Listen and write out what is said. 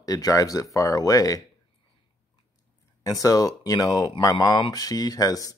It drives it far away. And so, you know, my mom, she has